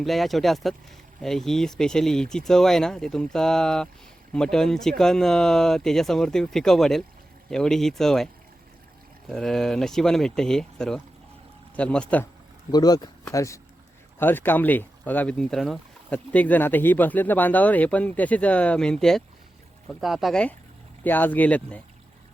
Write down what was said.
शिंपल्या ह्या छोट्या असतात. ही स्पेशली हिची चव आहे ना, ते तुमचा मटन चिकन त्याच्यासमोर ते फिकं पडेल एवढी ही चव आहे. तर नशिबानं भेटते हे सर्व. चल मस्त, गुड वर्क हर्ष, हर्ष कांबले. बघा मित्रांनो, प्रत्येकजण आता ही बसलेत ना बांधावर, हे पण तसेच मेहनती आहेत. फक्त आता काय ते आज गेलेत नाही.